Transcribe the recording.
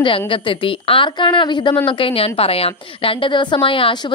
രംഗത്തെത്തി. ആർക്കാണ് അവിഹിതമെന്നൊക്കെ ഞാൻ പറയാം. 2 ദിവസമായി ആശുപത്രി.